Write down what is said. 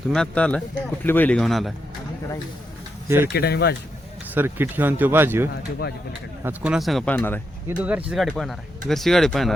तुम्ही आत्ता आलाय, कुठली बैली घेऊन आलाय? सर्किट आणि बाजी. सर्किट घेऊन तो बाजी होय? हा, तो बाजी पलीकडे. आज कोणा संग पाहणार आहे? ही घरचीच गाडी पळणार आहे. घरची गाडी पाहणार.